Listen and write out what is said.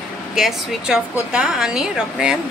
Gas switch off करता आनी रोखडें.